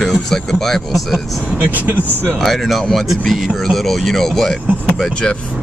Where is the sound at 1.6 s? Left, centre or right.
Right.